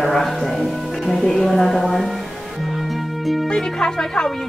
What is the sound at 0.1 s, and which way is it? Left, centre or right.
A woman's voice, centre.